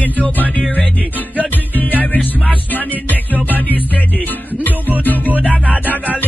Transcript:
Get your body ready. You drink the Irish mash, man, it make your body steady. Dugu dugu daga daga.